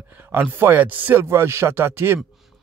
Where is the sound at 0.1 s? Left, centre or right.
Right.